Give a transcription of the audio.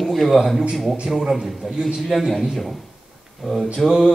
무게가 한 65kg 됩니다. 이건 질량이 아니죠. 저